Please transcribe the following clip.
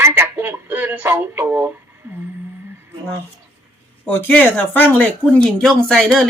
จากกลุ่มอื่นสองตัว เนาะ โอเค ถ้าฟังเลขคุณยิ่งยงใส่เด้อ